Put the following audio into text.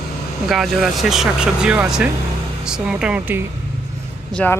গাজর আছে, শাকসবজিও আছে। সো মোটামুটি যা।